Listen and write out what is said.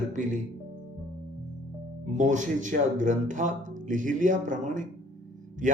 अर्पिली. मोशेच्या ग्रंथात लिहिल्याप्रमाणे.